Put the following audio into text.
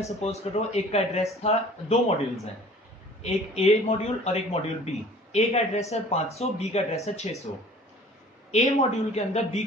Suppose करो एक का एड्रेस था, दो मॉड्यूल्स हैं, एक ए मॉड्यूल और एक मॉड्यूल बी। ए का एड्रेस है 500, बी का एड्रेस है 600। ए मॉड्यूल के अंदर बी।